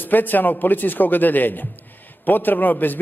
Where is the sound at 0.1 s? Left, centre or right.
Left.